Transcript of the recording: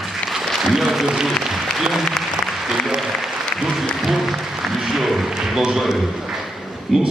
Я горжусь тем, что я до сих пор еще продолжаю, ну,